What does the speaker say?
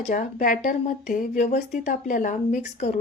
बॅटरमध्ये व्यवस्थित आपल्याला मिक्स करून.